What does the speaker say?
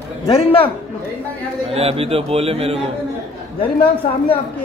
Zareen ma'am. अरे अभी तो बोले मेरे को। जरीन मैम सामने आपके।